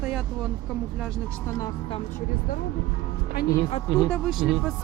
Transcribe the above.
Стоят вон в камуфляжных штанах там через дорогу. Они оттуда вышли.